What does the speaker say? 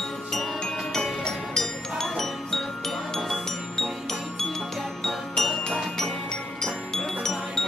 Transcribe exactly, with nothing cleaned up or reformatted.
Generator. Our limbs are feeling asleep. We need to get the blood back in 'em. We're finding.